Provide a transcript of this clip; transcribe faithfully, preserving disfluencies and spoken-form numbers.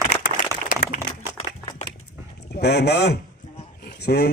Kipak ma. So.